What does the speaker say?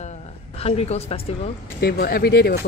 Hungry Ghost Festival. Every day they were.